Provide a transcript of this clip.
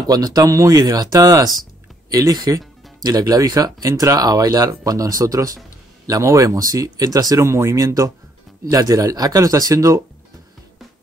Cuando están muy desgastadas, el eje de la clavija entra a bailar cuando nosotros la movemos, ¿sí? Entra a hacer un movimiento lateral. Acá lo está haciendo.